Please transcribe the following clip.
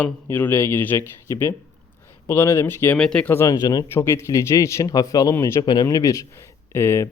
Yürürlüğe girecek gibi. Bu da ne demiş? GMT kazancını çok etkileyeceği için hafife alınmayacak önemli bir